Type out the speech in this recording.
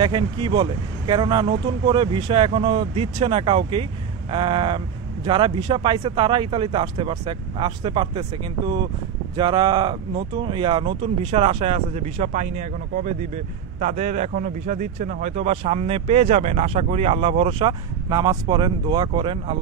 দেখেন কি বলে, কেননা নতুন করে ভিসা এখনও দিচ্ছে না কাউকেই। যারা ভিসা পাইছে তারা ইতালিতে আসতে পারতেছে, কিন্তু যারা নতুন ভিসার আশায় আছে যে ভিসা পাইনি এখনো কবে দিবে, তাদের এখনো ভিসা দিচ্ছে না। হয়তো বা সামনে পেয়ে যাবেন আশা করি। আল্লাহ ভরসা, নামাজ পড়েন, দোয়া করেন।